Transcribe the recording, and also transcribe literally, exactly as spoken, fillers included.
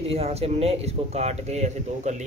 यहाँ से हमने इसको काट के ऐसे दो कर लिए।